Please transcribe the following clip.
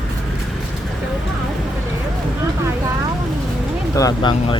ตลาดบางอะไร